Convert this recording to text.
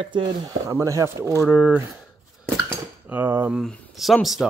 I'm gonna have to order some stuff.